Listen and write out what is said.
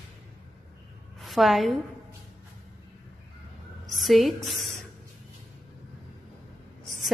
5, 6.